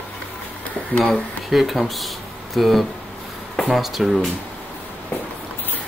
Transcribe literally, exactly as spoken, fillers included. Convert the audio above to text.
Now here comes the master room.